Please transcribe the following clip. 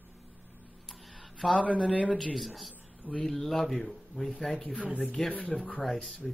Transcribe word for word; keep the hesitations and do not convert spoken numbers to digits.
Father, in the name of Jesus, we love you. We thank you for the Yes, we do, gift of Lord. Christ. We